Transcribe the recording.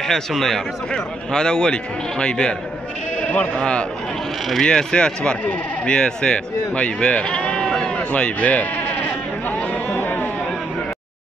حياتهم يا رب. هذا هو لك، الله يبارك. بياسات تبارك الله، بياسات، الله يبارك، الله يبارك.